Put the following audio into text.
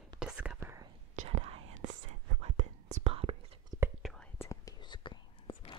Discover Jedi and Sith weapons, pod racers, pit droids, and view screens.